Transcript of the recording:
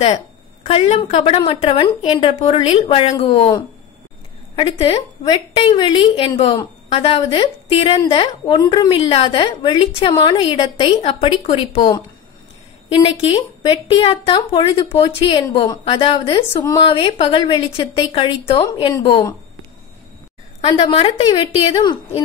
கள்ளம் கபடமற்றவன் என்ற பொருளில் வழங்குவோம். அடுத்து வெட்டை வெளி என்போம். அதாவது திறந்த ஒன்றுமில்லாத வெளிச்சமான இடத்தை அப்படி குறிப்போம். இன்னைக்கு வெட்டியாத்தான் பொழுது போச்சு என்போம். அதாவது சும்மாவே பகல் வெளிச்சத்தை கழித்தோம் என்போம். அந்த மரத்தை வெட்டியதும்.